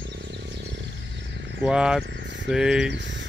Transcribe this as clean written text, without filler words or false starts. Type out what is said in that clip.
4, 6.